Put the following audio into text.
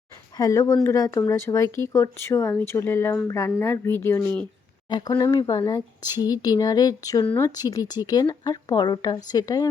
Hello বন্ধুরা, তোমরা সবাই কি করছো? আমি চলে এলাম রান্নার ভিডিও নিয়ে। এখন আমি বানাচ্ছি ডিনারের জন্য চিলি চিকেন আর পরোটা, সেটাই।